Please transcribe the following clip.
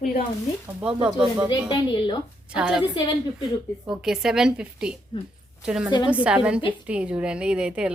గా ఉంది. అబ్బాబ్బాబ్బా. Red and yellow వచ్చేసి ₹750. ఓకే, 750. చూడండి, మనకు 750 చూడండి, ఇదైతే.